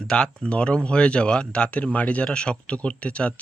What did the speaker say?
দাঁত নরম হয়ে যাওয়া, দাঁতের মাড়ি যারা শক্ত করতে চাচ্ছে।